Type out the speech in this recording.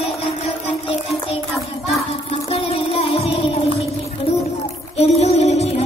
ಕಂತೆ ಕಂತೆ ಕಂತೆ ಕಾಯುತ್ತಾ ಮಕ್ಕಳನ್ನೆಲ್ಲ ಎಸೆಯಲ್ಲಿ ಕಳುಹಿಸಿ ಕೊಡು ಎಂದು.